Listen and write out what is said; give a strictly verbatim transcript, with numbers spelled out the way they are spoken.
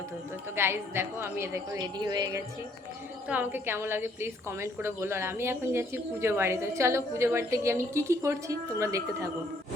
তো তো গাইজ দেখো, আমি এ দেখো রেডি হয়ে গেছি। তো আমাকে কেমন লাগছে প্লিজ কমেন্ট করে বলো। আর আমি এখন যাচ্ছি পুজো বাড়িতে। চলো পুজো বাড়িতে গিয়ে আমি কি কি করছি তোমরা দেখতে থাকো।